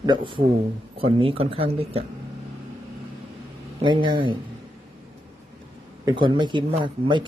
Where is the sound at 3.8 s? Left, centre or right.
Centre.